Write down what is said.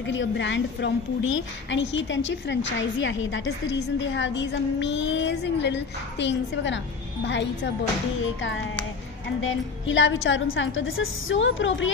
A brand from Pune आणि ही त्यांची franchise आहे. That is the reason they have these amazing little things. हे बघा ना, भाईचा बर्थडे काय, अँड then हिला विचारून सांगतो. This is so appropriate.